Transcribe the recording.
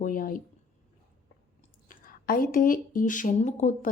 అయితే ఈ షణ్ముఖోత్పత్తి.